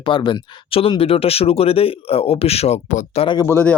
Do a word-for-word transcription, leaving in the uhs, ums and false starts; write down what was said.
পারবেন। চলুন ভিডিওটা শুরু করে দেই। অফিস সহায়ক পদ, তার আগে বলে দিই।